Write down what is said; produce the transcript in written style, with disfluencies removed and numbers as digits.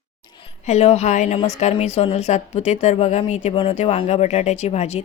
Hello, हाय, नमस्कार. मी सोनल सातपुते. तर बघा, मी इथे बनवते वांगा बटाट्याची भाजी.